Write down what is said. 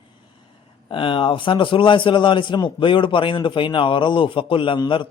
അവസാനം റസൂലുള്ളാഹി സ്വല്ലല്ലാഹു അലൈഹി വസല്ലം ഉഖ്ബയോട് പറയുന്നുണ്ട്, ഫൈൻ അറളു ഫഖുൽ.